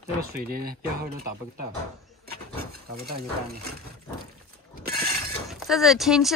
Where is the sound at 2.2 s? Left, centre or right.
Right.